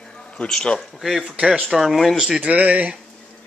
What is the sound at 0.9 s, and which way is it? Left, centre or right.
Speech, centre.